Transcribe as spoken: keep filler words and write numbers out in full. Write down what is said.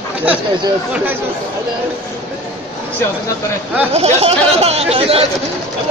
よろしくお願いします。お願いします。幸せになったね。